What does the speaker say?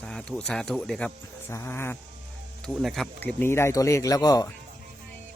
สาธุสาธุเดี๋ยวครับ สาธุนะครับ คลิปนี้ได้ตัวเลขแล้วก็